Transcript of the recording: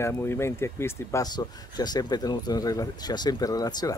Movimenti, acquisti, Basso ci ha sempre tenuto ci ha sempre relazionato.